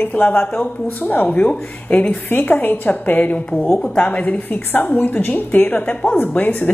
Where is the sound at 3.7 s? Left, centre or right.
Centre; by 6.7 s left.